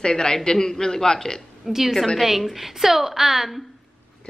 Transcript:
Say that I didn't really watch it. Do some things. So,